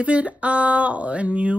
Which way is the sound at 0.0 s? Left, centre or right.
Right.